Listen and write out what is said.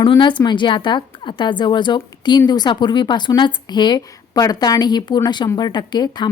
म्हणूनच म्हणजे आता आता जवळजवळ 3 दिवसापूर्वीपासूनच हे पडताळणी ही पूर्ण 100% थांब.